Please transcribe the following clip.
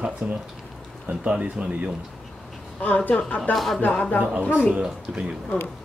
是吗？很大力是吗？你用？啊，这样 up down up down up down，他们这边有。嗯。